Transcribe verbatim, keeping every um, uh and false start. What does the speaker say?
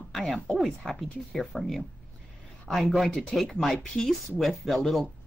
I am always happy to hear from you. I'm going to take my piece with the little